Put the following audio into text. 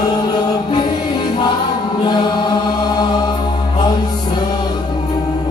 Kelebihannya.